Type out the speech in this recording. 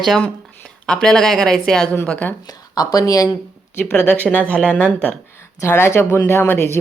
आपल्याला काय करायचं आहे अजून बघा, आपण यांची प्रदक्षिणा झाल्यानंतर झाडाच्या बुंध्यामध्ये जी.